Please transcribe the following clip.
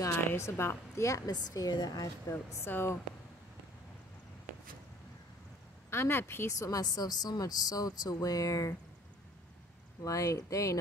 Guys, about the atmosphere that I've built. So I'm at peace with myself, so much so to where, like, there ain't